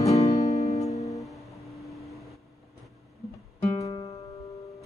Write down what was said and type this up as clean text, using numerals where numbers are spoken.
(no speech)